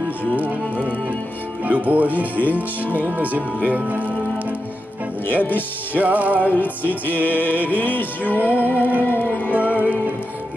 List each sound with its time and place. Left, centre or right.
1.6 s speech: right
3.6 s music: right
5.2 s speech: left
5.9 s speech: right
6.5 s music: left